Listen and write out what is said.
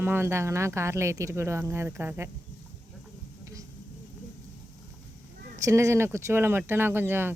அம்மா வந்தாங்கன்னா காரில் ஏற்றிட்டு போயிடுவாங்க. அதுக்காக சின்ன சின்ன குச்சிவலை மட்டும் நான் கொஞ்சம்.